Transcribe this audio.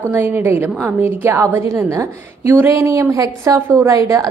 ിടയിലും America അവരിൽ നിന്ന് uranium hexafluoride